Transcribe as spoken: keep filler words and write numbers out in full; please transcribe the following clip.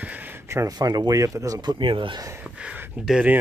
Trying to find a way up that doesn't put me in a dead end.